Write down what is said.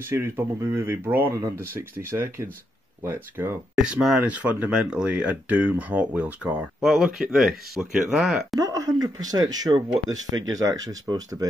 Series Bumblebee movie Brawn in under 60 seconds. Let's go. This man is fundamentally a Doom Hot Wheels car. Well, look at this. Look at that. Not 100% sure what this figure's actually supposed to be.